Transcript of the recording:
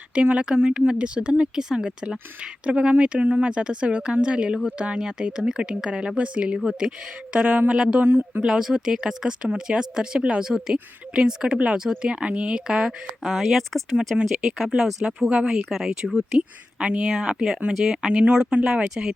ते मला कमेंटमध्ये सुद्धा नक्की सांगत चला. तर बघा मैत्रिणींनो, माझं आता सगळं काम झालेलं होतं आणि आता इथं मी कटिंग करायला बसलेली होते. तर मला दोन ब्लाऊज होते एकाच कस्टमरचे, अस्तरचे ब्लाऊज होते, prince cut blouse होते आणि एका याच कस्टमरच्या म्हणजे एका ब्लाऊजला फुगाबाही करायची होती आणि आपल्या म्हणजे आणि नोड पण लावायचे आहेत.